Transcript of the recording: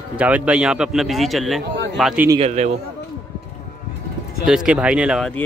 जावेद भाई यहाँ पे अपना बिजी चल रहे हैं, बात ही नहीं कर रहे वो। तो इसके भाई ने लगा दिए।